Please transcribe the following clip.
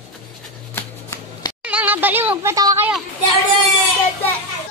Mga baliw, magpatawa kayo.